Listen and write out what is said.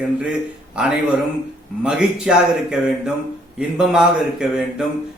என்று அனைவரும் மகிழ்ச்சியாக இருக்க வேண்டும், இன்பமாக இருக்க வேண்டும்.